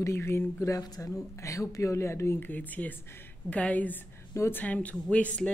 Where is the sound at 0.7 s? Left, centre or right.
Left.